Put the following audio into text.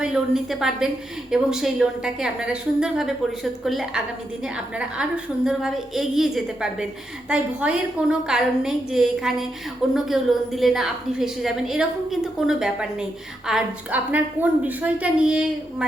Loan নিতে পারবেন এবং সেই লোনটাকে আপনারা সুন্দরভাবে পরিশোধ করলে আগামী দিনে আপনারা আরও সুন্দরভাবে এগিয়ে যেতে পারবেন। তাই ভয়ের কোনো কারণ নেই যে এখানে অন্য কেউ লোন দিলে না আপনি ফেসে যাবেন, এরকম কিন্তু কোনো ব্যাপার নেই। আর আপনার কোন বিষয়টা নিয়ে